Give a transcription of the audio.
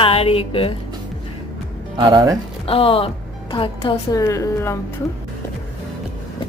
리그. 아라레? 어, 닥터 슬럼프?